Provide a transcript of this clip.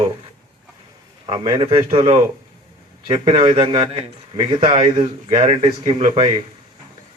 ఆ మేనిఫెస్టోలో చెప్పిన విధంగానే మిగతా 5 గ్యారంటీ స్కీమ్లపై.